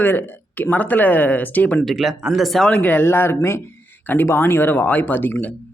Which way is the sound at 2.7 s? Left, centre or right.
Left.